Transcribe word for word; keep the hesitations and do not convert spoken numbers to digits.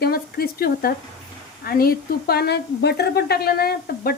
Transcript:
तेव्हाच क्रिस्पी होतात. आणि तुपानं बटर पण टाकलं ना तर बटर.